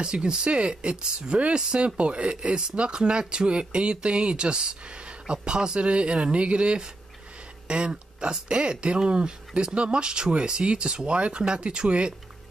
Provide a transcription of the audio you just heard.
As you can see, it's very simple. It's not connected to anything. It's just a positive and a negative, and that's it. There's not much to it. See, just wire connected to it.